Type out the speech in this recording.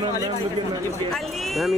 Ali.